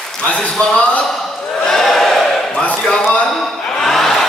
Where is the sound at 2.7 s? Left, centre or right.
Left.